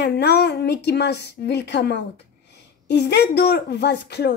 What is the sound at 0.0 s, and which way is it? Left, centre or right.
A woman's voice, left.